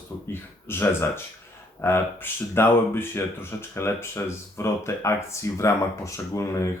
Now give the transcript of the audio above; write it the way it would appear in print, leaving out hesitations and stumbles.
Ich rzezać. Przydałyby się troszeczkę lepsze zwroty akcji w ramach poszczególnych.